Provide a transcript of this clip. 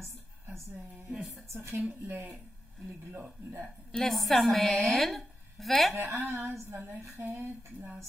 אז צריכים לסמן, ואז ללכת.